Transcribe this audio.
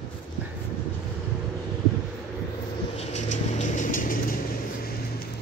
(no speech)